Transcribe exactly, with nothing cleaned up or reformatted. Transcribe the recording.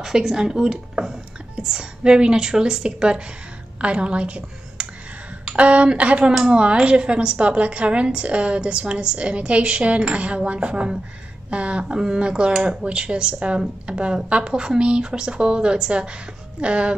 Figs and oud. It's very naturalistic, but I don't like it. Um, I have from Amouage a fragrance about blackcurrant. Uh, this one is imitation. I have one from uh, Mugler, which is um, about apple for me, first of all, though it's a um,